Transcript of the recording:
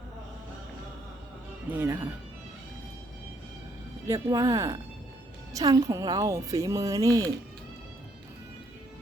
นี่นะคะ เรียกว่า ช่างของเราฝีมือนี่